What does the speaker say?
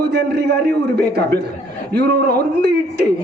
ಜನರಿಗೆ ಇವರು ಬೇಕಾಗ್ತದೆ. ಇವರು ಒಂದು ಇಟ್ಟು.